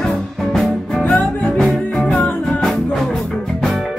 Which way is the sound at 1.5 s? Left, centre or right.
Centre.